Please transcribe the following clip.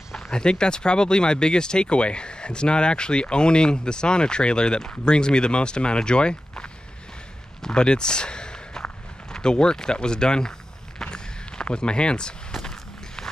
I think that's probably my biggest takeaway. It's not actually owning the sauna trailer that brings me the most amount of joy, but it's the work that was done with my hands.